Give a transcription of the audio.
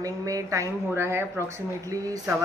Morning में time हो रहा है अप्रॉक्सीमेटली 1:15।